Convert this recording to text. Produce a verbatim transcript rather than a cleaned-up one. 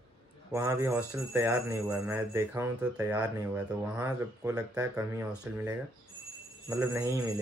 वहाँ भी हॉस्टल तैयार नहीं हुआ है, मैं देखा हूँ तो तैयार नहीं हुआ है, तो वहाँ सबको लगता है कम ही हॉस्टल मिलेगा, मतलब नहीं मिलेगा।